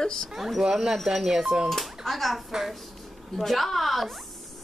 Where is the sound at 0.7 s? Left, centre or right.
Centre.